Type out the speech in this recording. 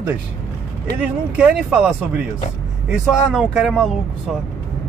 Eles não querem falar sobre isso. Eles só, ah não, o cara é maluco só.